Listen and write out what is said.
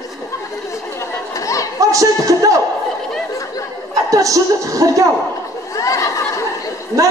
Amci tqeddaw. Ata tcuddet xelkaw. Nnan